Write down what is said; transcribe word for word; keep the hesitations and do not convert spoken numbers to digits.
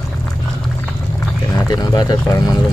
Lagyan natin ng butter para man.